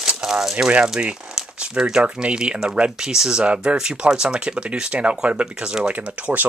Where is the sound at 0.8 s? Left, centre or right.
Centre.